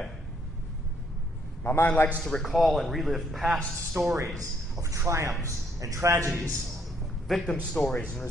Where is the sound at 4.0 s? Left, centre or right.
Right.